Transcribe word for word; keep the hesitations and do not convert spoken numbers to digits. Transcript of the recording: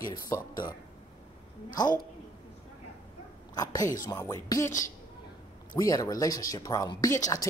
Get it fucked up. Ho? I pays my way, bitch. We had a relationship problem. Bitch, I take.